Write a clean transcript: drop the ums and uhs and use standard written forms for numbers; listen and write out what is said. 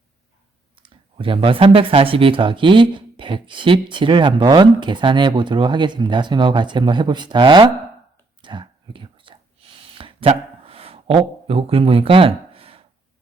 우리 한번 342 더하기 117을 한번 계산해 보도록 하겠습니다. 선생님하고 같이 한번 해봅시다. 자, 이렇게 해보자. 자, 요거 그림 보니까